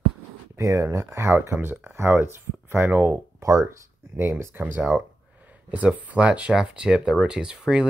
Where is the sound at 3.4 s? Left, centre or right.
Right.